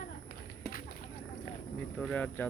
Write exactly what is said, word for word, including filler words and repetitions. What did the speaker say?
ভিতরে আর।